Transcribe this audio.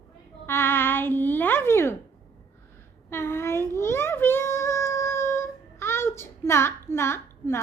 I love you, I love you. Ouch, না না না।